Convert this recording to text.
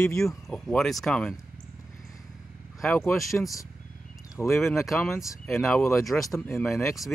Preview of what is coming. Have questions? Leave it in the comments and I will address them in my next video.